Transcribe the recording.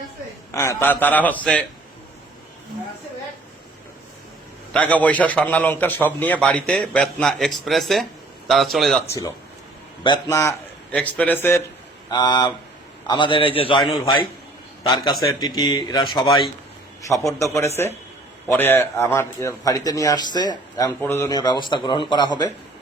হ্যাঁ, তারা হচ্ছে টাকা পয়সা স্বর্ণালঙ্কার সব নিয়ে বাড়িতে বেতনা এক্সপ্রেসে তারা চলে যাচ্ছিল। বেতনা এক্সপ্রেসের আমাদের এই যে জয়নুল ভাই, তার কাছে টিটিরা সবাই সোপর্দ করেছে। পরে আমার ফাঁড়িতে নিয়ে আসছে, এখন প্রয়োজনীয় ব্যবস্থা গ্রহণ করা হবে।